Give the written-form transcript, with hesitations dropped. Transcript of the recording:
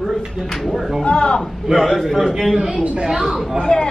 Ruth didn't work. Oh. No, that's the first game. Yeah.